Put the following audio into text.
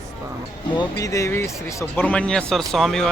Mopidevi Shri Subrahmanyeswara Swamy.